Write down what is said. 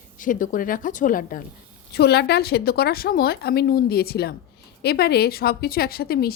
সেদ্ধ করে রাখা ছোলার ডাল। ছোলার ডাল সেদ্ধ করার সময় আমি নুন দিয়েছিলাম। এবারে সব কিছু একসাথে মিশিয়ে।